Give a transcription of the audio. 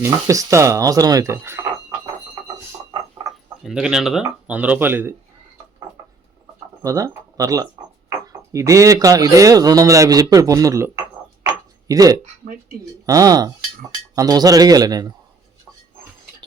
నింపిస్తా అవసరమైతే. ఎందుకు నిండదా? 100 రూపాయలు ఇది కదా, పర్లా. ఇదే 250 చెప్పాడు పొన్నూరులో ఇదే. అంత ఒకసారి అడిగాలే నేను.